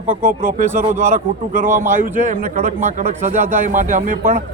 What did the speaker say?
પ્રોફેસરો દ્વારા ખોટું કરવામાં આવ્યું છે, એમને કડકમાં કડક સજા થાય એ માટે અમે પણ.